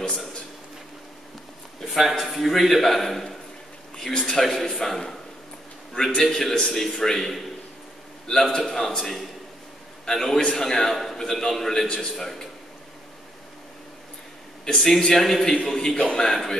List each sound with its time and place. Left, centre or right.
1.9 s a man's voice: centre
3.9 s a man's voice: centre
5.9 s a man's voice: centre
14.6 s a man's voice: centre